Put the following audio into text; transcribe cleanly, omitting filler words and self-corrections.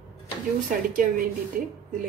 Juice അടിക്കാൻ വേണ്ടിയിട്ട് ഇതിലേക്ക്.